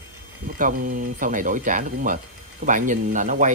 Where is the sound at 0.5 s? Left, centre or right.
Right.